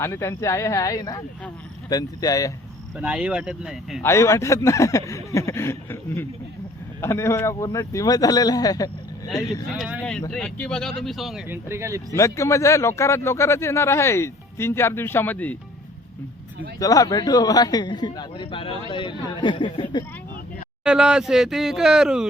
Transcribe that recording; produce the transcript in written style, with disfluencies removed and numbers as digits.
आणि त्यांची आई आहे, आई ना त्यांची ती आई आहे. पण आई वाटत नाही. आई वाटत नाही. आणि बघा, पूर्ण टीमच आलेलं आहे. नक्की बघा तुम्ही सॉंग. एंट्री का लिपस्टिक. नक्की, म्हणजे लवकरात लवकरच येणार आहे 3-4 दिवसामध्ये. चला, भेटू, बाय. रात्री 12 वाजता येईल. शेती करू.